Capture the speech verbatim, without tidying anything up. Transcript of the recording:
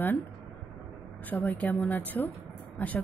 সবাই কেমন আছো? আশা।